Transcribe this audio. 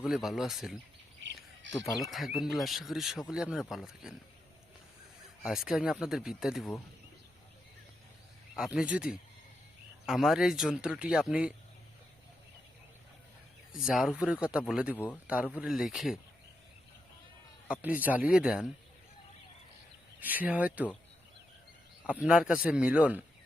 সকলে ভালো আছেন তো? ভালো থাকবেন বলে আশা করি। সকলে আপনারা ভালো থাকেন। আজকে আমি আপনাদের বিদ্যা দিব। আপনি যদি আমার এই যন্ত্রটি আপনি যার উপরে কথা বলে দিব তার উপরে লিখে আপনি জ্বালিয়ে দেন, সে হয়তো আপনার কাছে মিলন।